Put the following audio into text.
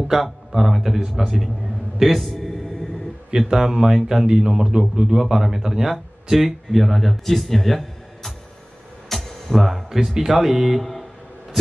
Buka parameter di sebelah sini. Terus kita mainkan di nomor 22 parameternya C, biar ada cheese-nya ya. Lah, crispy kali.